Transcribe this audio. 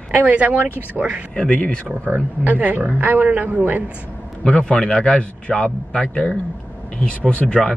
Anyways, I want to keep score. Yeah, they give you a scorecard. Okay, I want to know who wins. Look how funny, that guy's job back there, he's supposed to drive.